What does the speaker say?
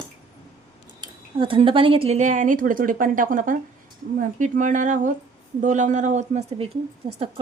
आता थंड पाणी घेतलेले आहे आणि थोडे थोडे पाणी टाकून आपण पीठ मळणार आहोत, डो लावणार आहोत मस्तपैकी. जास्त.